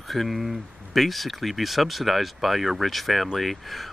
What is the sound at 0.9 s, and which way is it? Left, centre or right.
Speech, centre.